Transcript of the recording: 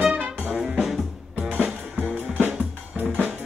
(no speech)